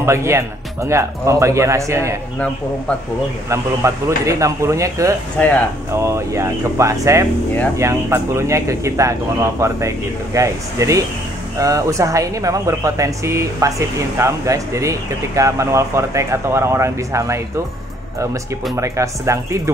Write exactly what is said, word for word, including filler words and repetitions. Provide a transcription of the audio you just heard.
Pembagian, enggak, Oh, pembagian hasilnya enam puluh empat puluh ya. enam puluh empat puluh, jadi enam puluhnya ke saya. Oh iya, ke Pak Asep, ya. Yang empat puluhnya ke kita, ke Manual Vortex gitu, guys. Jadi uh, usaha ini memang berpotensi passive income, guys. Jadi ketika Manual Vortex atau orang-orang di sana itu uh, meskipun mereka sedang tidur